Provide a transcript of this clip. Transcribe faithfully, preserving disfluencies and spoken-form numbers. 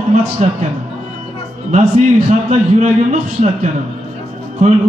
Ishlatganim, nasihatla yuragimni xushlatganim, qo'l.